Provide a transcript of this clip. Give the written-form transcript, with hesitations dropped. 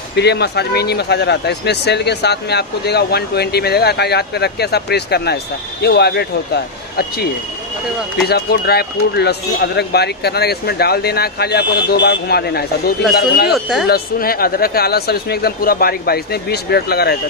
फिर ये massage, mini massager आता है, इसमें सेल के साथ में आपको देगा 120 में देगा। खाली हाथ पे रख के ऐसा प्रेस करना है ऐसा, ये वाइब्रेट होता है, अच्छी है। फिर आपको ड्राई फ्रूट, लहसुन, अदरक बारीक करना है, इसमें डाल देना है, खाली आपको दो बार घुमा देना है ऐसा, 2-3 बार घुमा। लहसुन है, अदरक है, आला सब इसमें एकदम पूरा बारीक बारीक, इसमें 20 मिनट लगा रहता है।